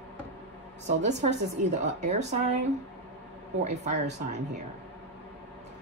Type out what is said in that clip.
So this person is either an air sign or a fire sign here.